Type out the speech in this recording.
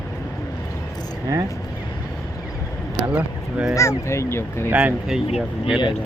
હે, હાલો હવે. ટાઈમ થઈ ગયો ઘરે. ટાઈમ થઈ ગયો, આપણે ઘરે.